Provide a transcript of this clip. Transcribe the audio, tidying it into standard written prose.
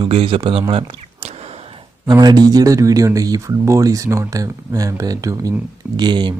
Guys, അപ്പോൾ നമ്മളെ DJയുടെ ഒരു വീഡിയോ ഉണ്ട്, ഈ football is not a pay to win game.